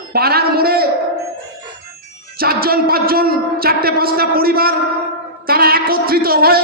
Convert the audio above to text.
পাড়ার মোড়ে চারজন পাঁচজন, চারটে পাঁচটা পরিবার তারা একত্রিত হয়ে।